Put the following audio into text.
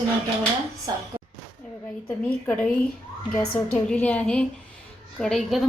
बघा साफ. हे बघा, इथं मी कढई गॅसवर ठेवलेली आहे. कढई गरम.